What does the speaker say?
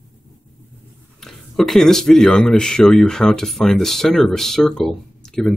Okay, in this video I'm going to show you how to find the center of a circle given